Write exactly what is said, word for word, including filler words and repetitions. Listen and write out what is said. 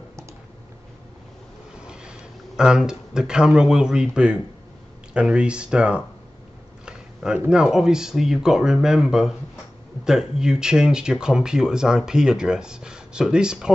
And the camera will reboot and restart. Right, now obviously you've got to remember that you changed your computer's I P address. So at this point